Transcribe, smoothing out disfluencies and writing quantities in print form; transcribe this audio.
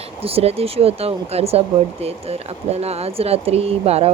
दुसऱ्या दिवशी होता ओंकारचा बर्थडे. तर आपल्याला आज रात्री 12.